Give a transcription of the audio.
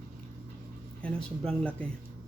Ayan, sobrang laki.